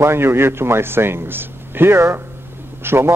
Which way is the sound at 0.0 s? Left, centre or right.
Right.